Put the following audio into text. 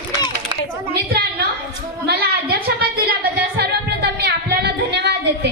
मित्रांनो, मला अध्यक्षपद दिल्याबद्दल सर्वप्रथम मी आपल्याला धन्यवाद देते.